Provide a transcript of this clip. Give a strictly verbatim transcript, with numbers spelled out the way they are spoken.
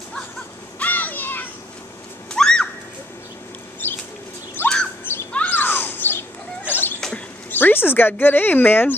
Reese has got good aim, man.